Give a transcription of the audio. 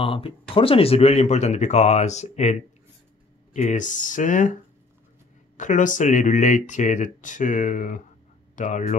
Corrosion is really important because it is closely related to the